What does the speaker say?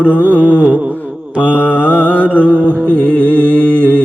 পার হে।